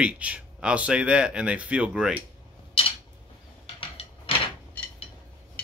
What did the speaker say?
Reach. I'll say that, and they feel great.